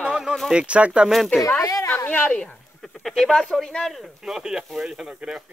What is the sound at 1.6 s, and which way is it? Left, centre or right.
Speech, left.